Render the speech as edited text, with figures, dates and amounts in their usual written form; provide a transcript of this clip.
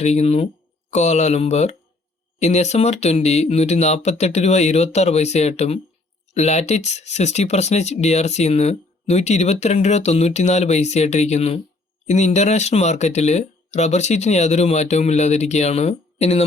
ഇരിക്കുന്നു. കോലാലംപൂർ. ഇന്ന് SMR 20 148 രൂപ 26 പൈസയായിട്ടും ലാറ്റക്സ് 60% DRC ഇന്ന് 122 രൂപ 94 പൈസയായിട്ടിരിക്കുന്നു. ഇന്ന് ഇന്റർനാഷണൽ മാർക്കറ്റിൽ റബ്ബർ ഷീറ്റിന് യാതൊരു മാറ്റവും ഇല്ലാതിരിക്കുകയാണ്. ഇനി.